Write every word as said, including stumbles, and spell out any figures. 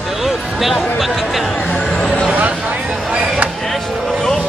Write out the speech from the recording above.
טירוף, טירוף בכיכר. יש? בטוח?